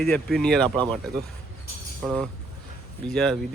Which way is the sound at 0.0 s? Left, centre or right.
Centre.